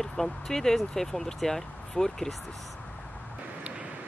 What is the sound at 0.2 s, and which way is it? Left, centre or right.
Speech, centre.